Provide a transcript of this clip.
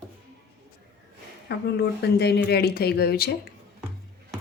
આપણો લોટ બંધાઈને રેડી થઈ ગયો છે.